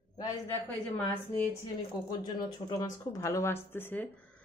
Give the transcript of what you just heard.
Guys দেখো, এই যে মাছ নিয়েছি আমি কোকোর জন্য, ছোট মাছ খুব ভালোবাসতেছে।